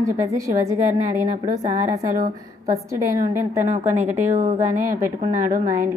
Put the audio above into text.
అని చెప్పేసి శివాజీ గారిని అడిగినప్పుడు సార్ అసలు ఫస్ట్ డే నుండి తను ఒక నెగిటివ్గానే పెట్టుకున్నాడు మైండ్లో.